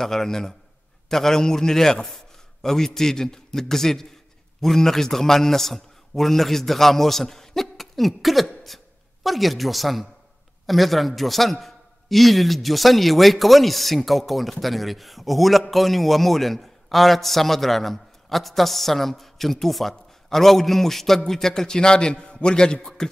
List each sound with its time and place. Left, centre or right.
0.0 s a man's voice: centre